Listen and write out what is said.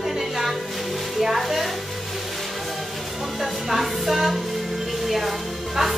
Lang Erde und das Wasser Meer. Was